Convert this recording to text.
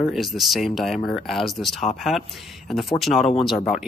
Is the same diameter as this top hat, and the Fortunato ones are about